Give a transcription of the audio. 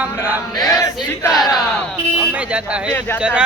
રામ ને સીતારામ. અમે જાતા હે.